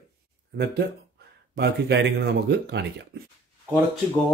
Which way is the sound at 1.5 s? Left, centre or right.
Right.